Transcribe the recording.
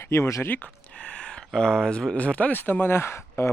Їм вже рік. Звертатися до мене.